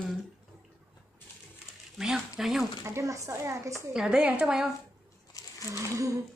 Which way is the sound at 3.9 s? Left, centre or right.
Centre.